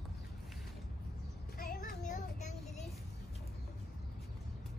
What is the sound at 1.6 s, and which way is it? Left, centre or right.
Child singing, left.